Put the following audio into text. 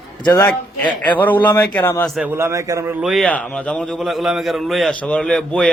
আচ্ছা যাক, এরপরে উলামায়ে কেরাম আছে, উলামায়ে কেরাম লইয়া আমরা যেমন উলামায়ে কেরাম লইয়া সবার লইয়া বইয়া।